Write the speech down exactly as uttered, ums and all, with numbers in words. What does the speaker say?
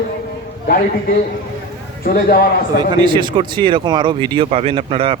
গাড়িটিকে চলে যাওয়ার তো এখানেই শেষ করছি। এরকম আরও ভিডিও পাবেন আপনারা।